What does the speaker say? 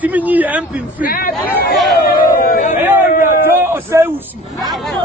Tumi nyi yɛ MP mfiri. Ɛyɛ Owura Joe Osei Wusu.